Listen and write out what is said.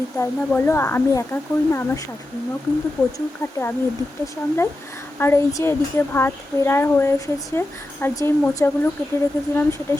তাই না বলো? আমি একা করি না, আমার শাশুড়ি মাও কিন্তু প্রচুর খাটে। আমি এদিকটা সামলাই, আর এই যে এদিকে ভাত প্রায় হয়ে এসেছে, আর যেই মোচাগুলো কেটে রেখেছিলাম সেটা।